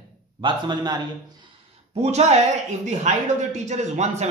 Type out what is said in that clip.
बात समझ में आ रही है? पूछा है if the height of the teacher is 170।